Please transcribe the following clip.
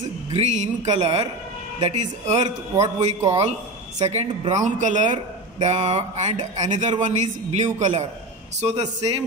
Green color, that is earth what we call, second brown color, and another one is blue color. So the same.